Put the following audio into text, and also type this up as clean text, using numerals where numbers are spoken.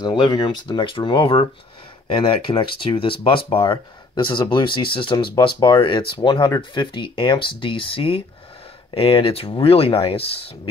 In the living room to the next room over, and that connects to this bus bar. This is a Blue Sea Systems bus bar. It's 150 amps DC, and it's really nice.